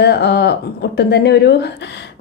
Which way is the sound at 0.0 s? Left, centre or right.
Left.